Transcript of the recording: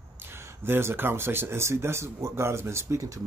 There's a conversation. And see, that's what God has been speaking to me.